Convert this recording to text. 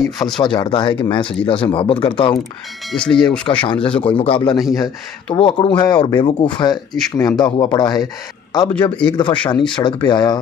फ़लसफ़ा झाड़ता है कि मैं सजीला से मोहब्बत करता हूँ, इसलिए उसका शानज़े से कोई मुकाबला नहीं है। तो वो अकड़ू है और बेवकूफ़ है, इश्क में अंधा हुआ पड़ा है। अब जब एक दफ़ा शानी सड़क पे आया।